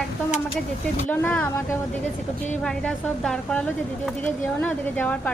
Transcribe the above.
একদম আমাকে যেতে দিল না। আমাকে ওদিকে সিকিউরিটি ভাইরা সব দাঁড় করালো যে দিদি ওদিকে যেও না, ওদিকে যাওয়ার।